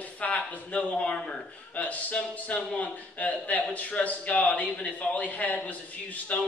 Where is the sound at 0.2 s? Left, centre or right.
Left.